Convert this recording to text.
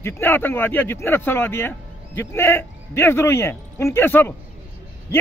जितने आतंकवादी हैं, जितने नक्सलवादी हैं, जितने देशद्रोही हैं, उनके सब ये।